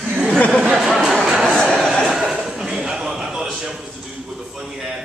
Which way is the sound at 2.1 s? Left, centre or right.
Centre.